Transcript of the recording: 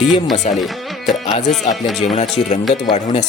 DM मसाले. तर आजच आपल्या जेवणाची रंगत वाढवण्यासाठी.